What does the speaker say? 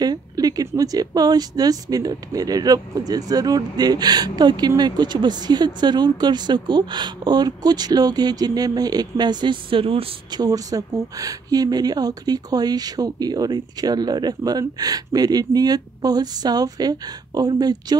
है, लेकिन मुझे 5-10 मिनट मेरे रब मुझे ज़रूर दे ताकि मैं कुछ वसीयत ज़रूर कर सकूं और कुछ लोग हैं जिन्हें मैं एक मैसेज ज़रूर छोड़ सकूं। ये मेरी आखिरी ख्वाहिश होगी और इंशाअल्लाह रहमान मेरी नीयत बहुत साफ़ है और मैं जो।